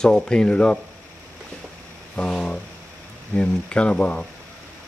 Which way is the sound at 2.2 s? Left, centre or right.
Centre.